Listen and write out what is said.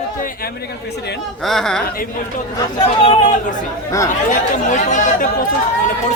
হচ্ছে American president. হ্যাঁ হ্যাঁ। এই মহিষটা অতি যত্ন সহকারে আমরা পালন করছি। হ্যাঁ। এই একটা মহিষ পালন করতে প্রচুর মানে।